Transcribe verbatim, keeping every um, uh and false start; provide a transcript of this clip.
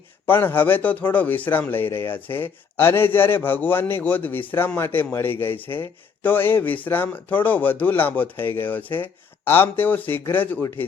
પણ હવે તો થોડો વિશ્રામ લઈ રહ્યા છે અને જ્યારે ભગવાનની ગોદ વિશ્રામ માટે મળી ગઈ છે તો એ વિશ્રામ થોડો વધુ લાંબો થઈ ગયો છે. આમ તેઓ શીઘ્ર જ ઉઠી.